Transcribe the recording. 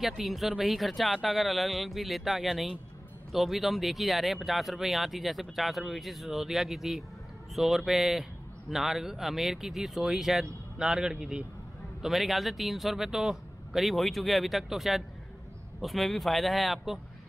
क्या 300 रुपये ही खर्चा आता अगर अलग अलग भी लेता या नहीं? तो अभी तो हम देख ही जा रहे हैं, 50 रुपये यहाँ थी, जैसे 50 रुपये पीछे सिसोदिया की थी, 100 रुपये आमेर की थी, 100 ही शायद नाहरगढ़ की थी। तो मेरे ख्याल से 300 रुपये तो करीब हो ही चुके हैं अभी तक, तो शायद उसमें भी फ़ायदा है आपको।